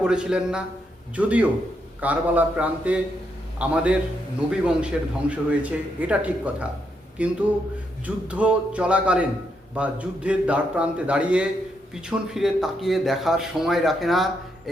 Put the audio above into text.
করেছিলেন না। যদিও কারবালার প্রান্তে আমাদের নবী বংশের ধ্বংস হয়েছে, এটা ঠিক কথা, কিন্তু যুদ্ধ চলাকালীন বা যুদ্ধের দ্বার প্রান্তে দাঁড়িয়ে পিছন ফিরে তাকিয়ে দেখার সময় রাখে না।